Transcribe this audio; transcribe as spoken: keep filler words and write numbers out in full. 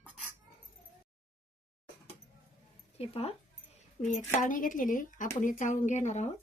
हे पहा, मी एक चाळणी घेतलेली, आपण हे चाळून घेणार आहोत.